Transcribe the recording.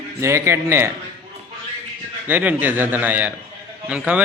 Racket ને કર્યું ને તે જતના યાર, મને ખબર.